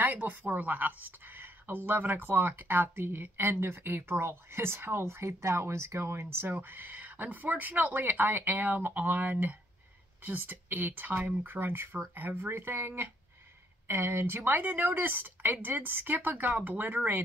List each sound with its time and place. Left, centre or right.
0.0 s speech: right
6.6 s speech: right